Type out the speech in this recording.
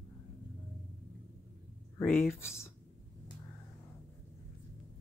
Reefs.